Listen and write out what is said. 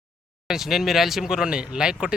Friends, నేను మీ Rayalaseema కుర్రోడిని. Like కొట్టి.